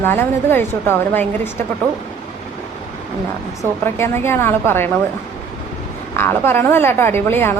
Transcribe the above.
എന്നാലും അവനിത് കഴിച്ചു കേട്ടോ. അവന് ഭയങ്കര ഇഷ്ടപ്പെട്ടു. എന്നാ സൂപ്പറൊക്കെയാന്നൊക്കെയാണ് ആൾ പറയണത്. ആൾ പറയണതല്ല കേട്ടോ, അടിപൊളിയാണ്.